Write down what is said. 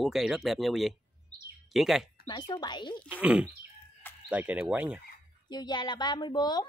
Cây rất đẹp nha quý vị. Chuyển cây. Mã số 7. Đây cây này quái nha. Chiều dài là 34.